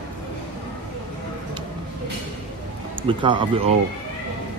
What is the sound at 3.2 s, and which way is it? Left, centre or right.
Speech, centre.